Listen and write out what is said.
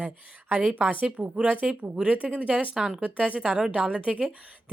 আর এই পাশে পুকুর আছে, এই পুকুরেতে কিন্তু যারা স্নান করতে আসে তারাও ডালা থেকে।